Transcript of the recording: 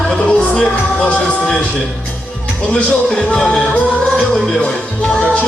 Это был снег нашей встречи. Он лежал перед нами, белый-белый, как.